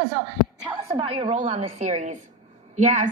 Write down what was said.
So tell us about your role on the series. Yeah,